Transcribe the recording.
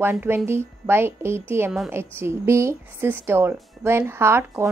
120/80 mmHg. B. Systole, when heart